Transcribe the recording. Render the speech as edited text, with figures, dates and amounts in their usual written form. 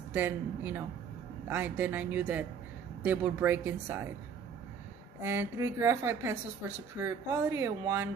Then, you know, I knew that they would break inside. And 3 graphite pencils for superior quality and 1